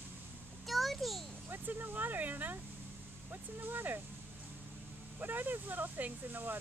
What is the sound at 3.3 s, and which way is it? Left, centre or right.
Vehicle, right.